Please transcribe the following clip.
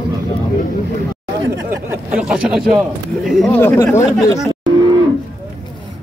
Kaça kaça.